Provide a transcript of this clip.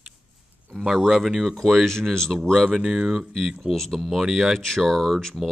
My revenue equation is the revenue equals the money I charge